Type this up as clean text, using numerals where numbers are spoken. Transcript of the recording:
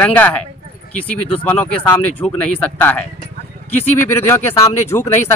तिरंगा है किसी भी दुश्मनों के सामने झुक नहीं सकता है, किसी भी विरोधियों के सामने झुक नहीं सकता।